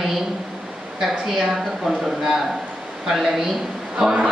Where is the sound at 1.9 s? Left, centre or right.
Centre.